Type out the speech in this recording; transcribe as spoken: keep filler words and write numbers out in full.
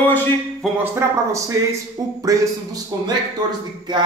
Hoje vou mostrar para vocês o preço dos conectores de